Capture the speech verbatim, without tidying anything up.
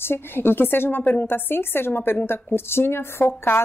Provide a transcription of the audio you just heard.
E que seja uma pergunta assim, que seja uma pergunta curtinha, focada.